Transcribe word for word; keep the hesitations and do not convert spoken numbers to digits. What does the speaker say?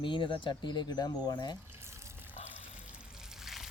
മീനിതാ ചട്ടിയിലേക്ക് ഇടാൻ പോവാണേ.